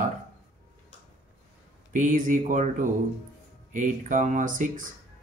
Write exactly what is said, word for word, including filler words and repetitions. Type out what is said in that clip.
P is equal to eight comma six.